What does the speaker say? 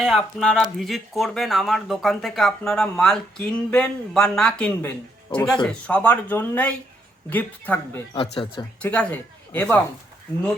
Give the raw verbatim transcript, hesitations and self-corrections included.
আপনারা ভিজিট করবেন, আমার দোকান থেকে আপনারা মাল কিনবেন বা না কিনবেন, ঠিক আছে, সবার জন্যই গিফট থাকবে। আচ্ছা আচ্ছা। ঠিক আছে, এবং।